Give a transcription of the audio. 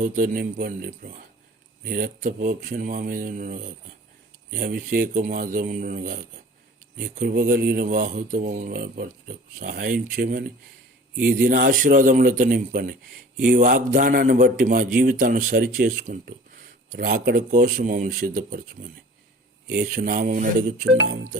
నింపండి ప్రభా. నీ రక్త ప్రోక్షణ మా మీద ఉండునుగాక. నీ అభిషేకం మాతో ఉండునుగాక. నీ కృప కలిగిన బాహుతో మమ్మల్ని బలపరచుటకు సహాయం చేయమని, ఈ దిన ఆశీర్వాదములతో నింపండి. ఈ వాగ్దానాన్ని బట్టి మా జీవితాలను సరిచేసుకుంటూ రాకడ కోసం మమ్మల్ని సిద్ధపరచమని ఏసునామమున అడుగుచున్నాము.